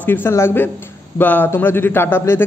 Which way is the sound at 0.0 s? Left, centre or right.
Left.